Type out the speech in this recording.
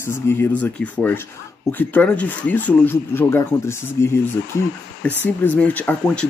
Esses guerreiros aqui fortes. O que torna difícil jogar contra esses guerreiros aqui é simplesmente a quantidade.